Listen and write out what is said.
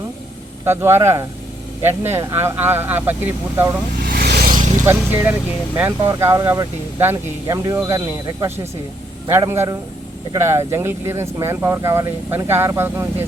తద్వారా వెంటనే ఆ ప్రక్రియ పూర్తవడం, ఈ పని చేయడానికి మ్యాన్ పవర్ కావాలి కాబట్టి దానికి ఎండిఓ గారిని రిక్వెస్ట్ చేసి, మేడం గారు ఇక్కడ jungle clearance man power కావాలి, పనికి ఆహార పథకం.